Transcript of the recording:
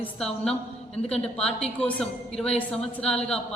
ఇస్తా ఉన్నాం. ఎందుకంటే పార్టీ కోసం 20 సంవత్సరాలుగా.